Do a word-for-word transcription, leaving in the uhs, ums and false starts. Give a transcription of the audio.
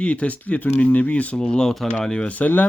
Tesliyetun linnebi sallallahu teala aleyhi ve sellem.